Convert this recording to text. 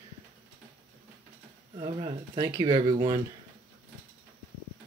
All right. Thank you, everyone.